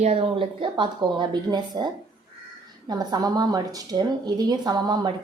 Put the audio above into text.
தெரியாதவங்களுக்கு பார்த்துக்கோங்க, பிகினர்ஸு. நம்ம சமமாக மடிச்சுட்டு இதையும் சமமாக.